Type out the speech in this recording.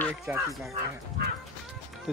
एक चाची लगा है। तो।